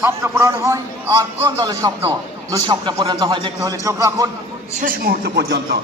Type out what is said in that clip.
স্বপ্ন পূরণ হয় আর কোন দলের স্বপ্ন দুঃস্বপ্নে পরিণত হয় দেখতে হলে চোখ রাখুন শেষ মুহূর্ত পর্যন্ত।